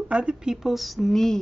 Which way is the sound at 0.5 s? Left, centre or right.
Centre.